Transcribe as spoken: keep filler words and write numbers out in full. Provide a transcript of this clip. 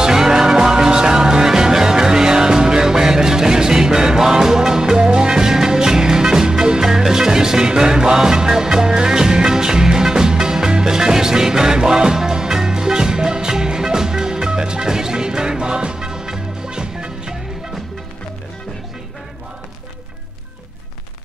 See them walking southward in their dirty underwear. That's a Tennessee bird walk. That's Tennessee bird walk. That's Tennessee bird walk. That's Tennessee bird walk. That's Tennessee bird walk.